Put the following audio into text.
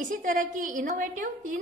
इसी तरह की इनोवेटिव।